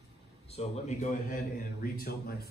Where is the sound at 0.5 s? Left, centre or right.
Left.